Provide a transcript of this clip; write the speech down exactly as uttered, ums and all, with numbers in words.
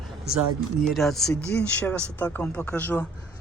Задній ряд сидінь, ще раз отак вам покажу.